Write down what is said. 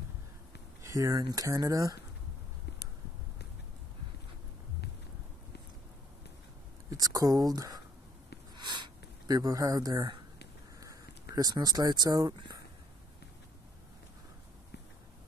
Here in Canada. It's cold. People have their Christmas lights out.